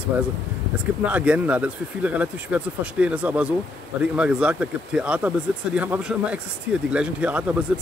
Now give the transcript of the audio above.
Es gibt eine Agenda, das ist für viele relativ schwer zu verstehen, ist aber so, weil ich immer gesagt habe, es gibt Theaterbesitzer, die haben aber schon immer existiert. Die gleichen Theaterbesitzer.